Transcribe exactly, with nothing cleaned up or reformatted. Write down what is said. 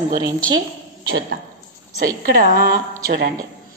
గురించి చూద్దాం. సో ఇక్కడ చూడండి.